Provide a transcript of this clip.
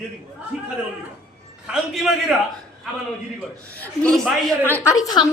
দিয়ে দিব শিক্ষা দেওয়ার লিগা। খাঙ্কি মাগিরা আবার গিরি করে। প্লিজ। ভাই আরে। আরিফ।